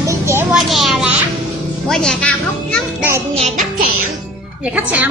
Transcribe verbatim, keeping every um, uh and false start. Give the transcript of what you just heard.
Đi trẻ qua nhà đã. Qua nhà cao cấp lắm, đây nhà khách sạn. Nhà khách sạn.